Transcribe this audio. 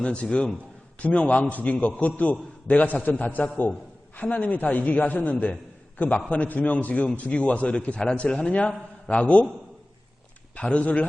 지금 두 명 왕 죽인 거, 그것도 내가 작전 다 짰고 하나님이 다 이기게 하셨는데 그 막판에 두 명 지금 죽이고 와서 이렇게 잘난 체를 하느냐라고 바른 소리를.